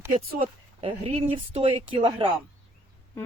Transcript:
500 гривнів стоїть кілограм.